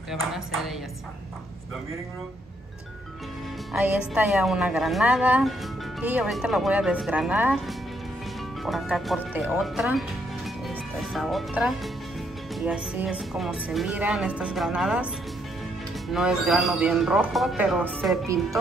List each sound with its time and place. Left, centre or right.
0.1 s speech: centre
3.7 s speech: centre
16.1 s speech: centre